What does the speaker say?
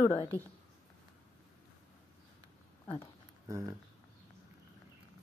Di.